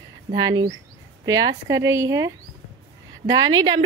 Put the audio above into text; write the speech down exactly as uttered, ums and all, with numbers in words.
धानी प्रयास कर रही है। धानी डमरू।